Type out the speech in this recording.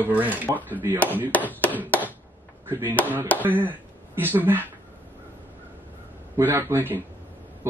Over end ought to be on Newton's tomb could be none other. Where is the map? Without blinking,